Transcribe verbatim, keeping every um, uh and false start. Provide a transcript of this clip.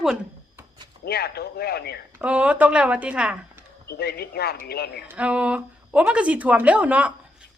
พุ่น เนี่ยตกแล้วเนี่ย โอ้ตกแล้ววัติค่ะ จะได้วิทย์น้ำอีกแล้วเนี่ย โอ้โอ้มันก็สิท่วมเร็วเนาะ